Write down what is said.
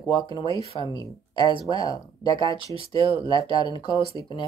Walking away from you as well. That got you still left out in the cold, sleeping at